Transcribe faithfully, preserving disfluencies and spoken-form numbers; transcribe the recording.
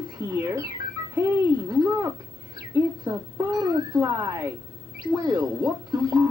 Here. Hey, look! It's a butterfly! Well, what do you